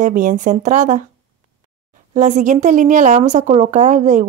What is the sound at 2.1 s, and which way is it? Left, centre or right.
Speech, right.